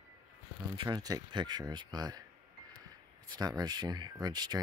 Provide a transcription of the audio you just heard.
I'm trying to take pictures, but it's not registering.